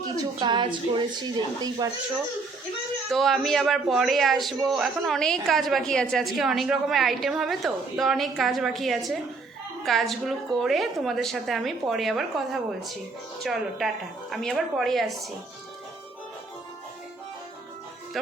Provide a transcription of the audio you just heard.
কিছু কাজ করেছি, দেখতেই পাচ্ছ। তো আমি আবার পরে আসবো, এখন অনেক কাজ বাকি আছে। আজকে অনেক রকমের আইটেম হবে, তো তো অনেক কাজ বাকি আছে। কাজগুলো করে তোমাদের সাথে আমি পরে আবার কথা বলছি। চলো টাটা, আমি আবার পরে আসছি।